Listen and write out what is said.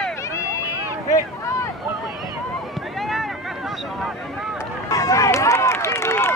Hit.